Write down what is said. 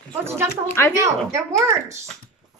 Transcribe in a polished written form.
Let's dump the whole thing out. It works.